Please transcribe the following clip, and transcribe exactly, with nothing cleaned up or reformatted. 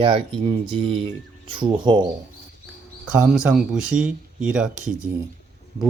인지 주호 감상부시 일학히지.